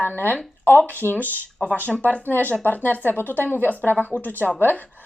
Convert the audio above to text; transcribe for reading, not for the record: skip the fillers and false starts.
O kimś, o waszym partnerze, partnerce, bo tutaj mówię o sprawach uczuciowych.